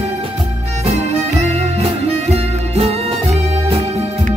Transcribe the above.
(no speech)